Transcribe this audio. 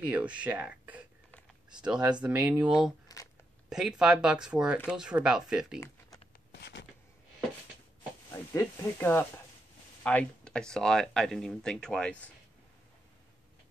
Radio Shack. Still has the manual. Paid $5 for it. Goes for about 50. I did pick up, I saw it, I didn't even think twice.